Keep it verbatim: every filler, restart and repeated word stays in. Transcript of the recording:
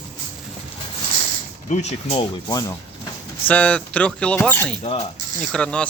Дуйчик новый, понял? Це трьох кіловатний? Да. Ніхрена.